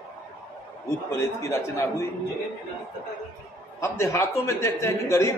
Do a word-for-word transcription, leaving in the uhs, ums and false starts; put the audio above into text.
भूत प्रेत की रचना हुई। हम देहातों में देखते हैं कि गरीब।